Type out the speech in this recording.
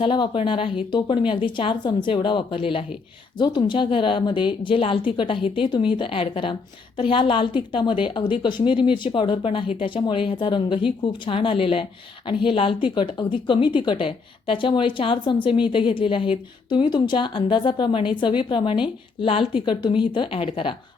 मसाला वापरणार आहे तो पण मी अगदी 4 चमचे एवढा वापरलेला आहे. जो तुमच्या घरामध्ये जे लाल तिखट आहे ते तुम्ही इथं ॲड करा. तर ह्या लाल तिखटामध्ये अगदी काश्मीरी मिरची पावडर पण आहे, त्याच्यामुळे ह्याचा रंगही खूप छान आलेला आहे आणि हे लाल तिखट अगदी कमी तिखट आहे, त्याच्यामुळे 4 चमचे मी इथं घेतलेले आहेत. तुम्ही तुमच्या अंदाजाप्रमाणे चवीप्रमाणे लाल तिखट तुम्ही इथं ॲड करा.